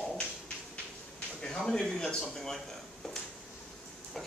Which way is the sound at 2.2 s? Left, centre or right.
Centre.